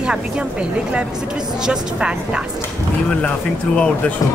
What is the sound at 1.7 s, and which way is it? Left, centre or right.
Speech, centre.